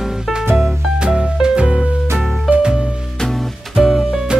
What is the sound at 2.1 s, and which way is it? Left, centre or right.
Music, centre.